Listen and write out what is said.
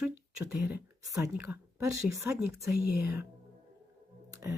Чотири всадника. Перший всадник — це є.